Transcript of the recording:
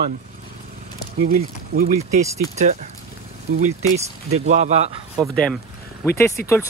We will taste it. We will taste the guava of them. We taste it also.